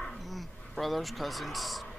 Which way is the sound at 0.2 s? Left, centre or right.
Centre.